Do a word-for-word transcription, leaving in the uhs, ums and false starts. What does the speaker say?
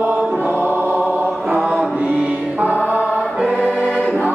の旅果て。